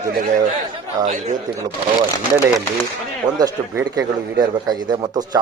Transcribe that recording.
ಜಿಲ್ಲೆಗೆ ಇದೇ ತಿಂಗಳು ಬರುವ ಹಿನ್ನೆಲೆಯಲ್ಲಿ ಒಂದಷ್ಟು ಬೇಡಿಕೆಗಳು ಈಡೇರಬೇಕಾಗಿದೆ ಮತ್ತು.